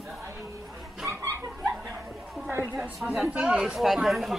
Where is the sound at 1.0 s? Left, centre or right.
Right.